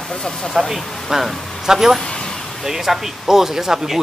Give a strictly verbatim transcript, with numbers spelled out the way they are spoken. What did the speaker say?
Sapi. Nah, sapi apa? Daging sapi. Oh, saya kira sapi.